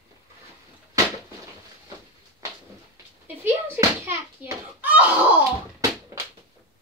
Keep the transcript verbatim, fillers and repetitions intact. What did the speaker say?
If he has a cat yet. Oh!